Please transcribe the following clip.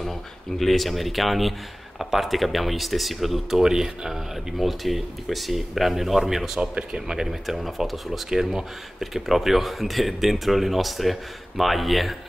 Inglesi, americani, a parte che abbiamo gli stessi produttori di molti di questi brand enormi, e lo so perché magari metterò una foto sullo schermo, perché proprio dentro le nostre maglie.